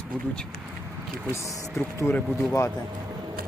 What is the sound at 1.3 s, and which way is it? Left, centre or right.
Speech, left.